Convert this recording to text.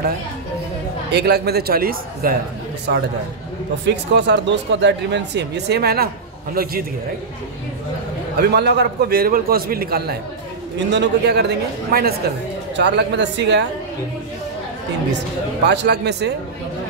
1 लाख में से 40 गया तो 60,000। तो fix cost are those cost that remain same, ये सेम है ना, हम लोग जीत गए, राइट। अभी मान लो अगर आपको वेरिएबल कॉस्ट भी निकालना है तो इन दोनों को क्या कर देंगे, माइनस कर देंगे। 4 लाख में से 80 गया, 3 20। 5 लाख में से।